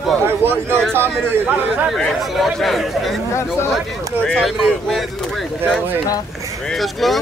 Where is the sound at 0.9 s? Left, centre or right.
Right.